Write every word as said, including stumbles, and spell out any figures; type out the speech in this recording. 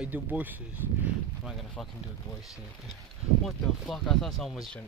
I do voices. I'm not gonna fucking do voices. What the fuck? I thought someone was gonna.